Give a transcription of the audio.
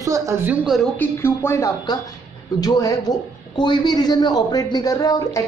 तो अज्यूम करो कि क्यू पॉइंट आपका जो है वो कोई भी रीजन में ऑपरेट नहीं कर रहा है और।